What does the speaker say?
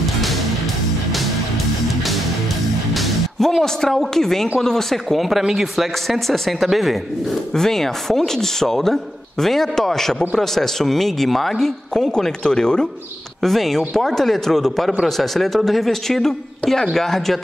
Vou mostrar o que vem quando você compra a MIGFlex 160 BV. Vem a fonte de solda, vem a tocha para o processo MIG-MAG com o conector Euro, vem o porta-eletrodo para o processo eletrodo revestido e a garra de